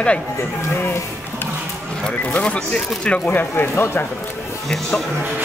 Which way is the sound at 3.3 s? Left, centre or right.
Left.